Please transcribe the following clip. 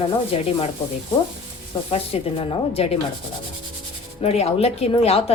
ನಾವು ಜಡಿ ಮಾಡ್ಕೋಬೇಕು. So first ಇದನ್ನು ನಾವು ಜಡಿ ಮಾಡ್ಕೊಳ್ಳೋಣ. ನೋಡಿ, ಅವಲಕ್ಕಿನೂ ಯಾವ ಥರ.